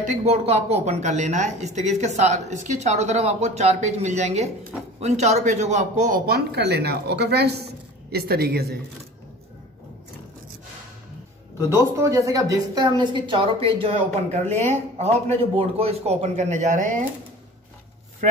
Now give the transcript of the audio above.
Electric board को आपको open कर लेना है इस तरीके से। इसके चारों तरफ आपको चार पेज मिल जाएंगे, उन चारों पेजों को आपको ओपन कर लेना है। ओके फ्रेंड्स, इस तरीके से। तो दोस्तों जैसे कि आप देख सकते हैं हमने इसके चारों पेज जो है ओपन कर लिए हैं और हम अपने जो बोर्ड को इसको ओपन करने जा रहे हैं।